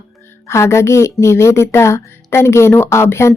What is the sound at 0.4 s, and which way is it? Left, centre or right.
Speech, left.